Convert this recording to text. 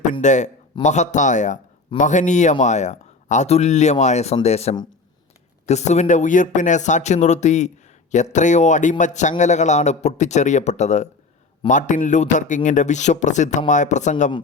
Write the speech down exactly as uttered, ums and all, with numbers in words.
ന്റെ മഹത്തായ, മഹനീയമായ, അതുല്യമായ സന്ദേശം. ക്രിസ്തുവിന്റെ ഉയിർപ്പിനെ സാക്ഷി നിർത്തി എത്രയോ അടിമച്ചങ്ങലകളാണ് പൊട്ടിച്ചെറിയപ്പെട്ടത്. മാർട്ടിൻ ലൂഥർ കിങ്ങിന്റെ വിശ്വപ്രസിദ്ധമായ പ്രസംഗം.